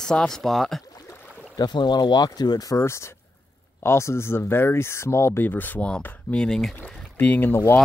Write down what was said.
Soft spot. Definitely want to walk through it first. Also, this is a very small beaver swamp, meaning being in the water.